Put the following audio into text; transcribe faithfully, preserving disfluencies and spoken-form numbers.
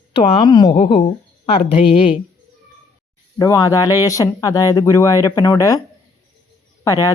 ത്വാം മുഹുഃ അർദ്ധയേ. ഇവിടെ വാതാലയേശൻ, അതായത് ഗുരുവായൂരപ്പനോട് പരാതി.